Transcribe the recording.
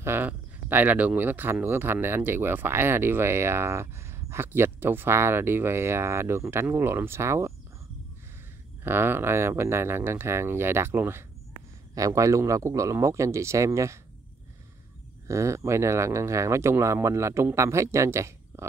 Đó. Đây là đường Nguyễn Tất Thành. Nguyễn Tất Thành này anh chị quẹo phải là đi về Hắc Dịch, Châu Pha, rồi đi về đường tránh quốc lộ 56 đó. Đây là bên này là ngân hàng dày đặc luôn nè. Em quay luôn ra quốc lộ 51 cho anh chị xem nha. Đó, bên này là ngân hàng, nói chung là mình là trung tâm hết nha anh chị.